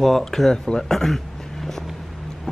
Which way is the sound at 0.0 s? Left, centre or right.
Centre.